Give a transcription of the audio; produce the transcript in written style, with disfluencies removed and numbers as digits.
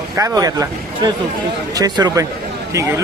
काय भाव घेतला? 600 रुपये. ठीक आहे.